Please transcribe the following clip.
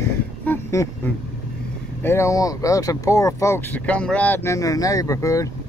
They don't want us poor folks to come riding in their neighborhood.